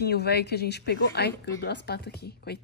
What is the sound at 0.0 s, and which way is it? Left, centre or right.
Speech, left.